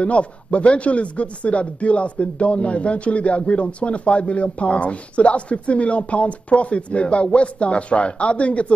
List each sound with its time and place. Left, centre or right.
0.0 s speech: left